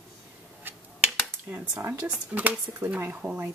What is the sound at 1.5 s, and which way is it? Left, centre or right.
Speech, right.